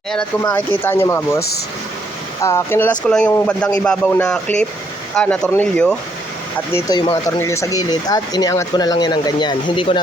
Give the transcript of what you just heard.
Ayan, at kung makikita nyo mga boss, kinalas ko lang yung bandang ibabaw na clip, na tornilyo, at dito yung mga tornilyo sa gilid, at iniangat ko na lang yan ng ganyan. Hindi ko na